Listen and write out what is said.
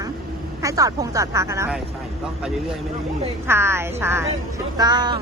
ให้จอดพงจอดพักกันเนาะ ใช่ใช่ก็ไปเรื่อยๆไม่ได้รีบ ใช่ใช่ถูกต้อง